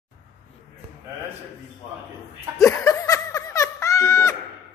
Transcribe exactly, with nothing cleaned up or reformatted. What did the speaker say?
Now that should be fucking.